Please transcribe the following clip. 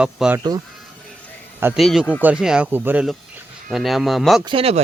બાપા હાટું. આ ત્રીજું કુકર છે આખું ભરેલું. અને આમાં મગ છે ને ભાઈ.